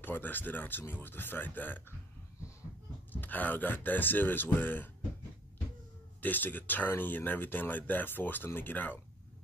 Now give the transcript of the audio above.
Part that stood out to me was the fact that how it got that serious where district attorney and everything like that forced them to get out.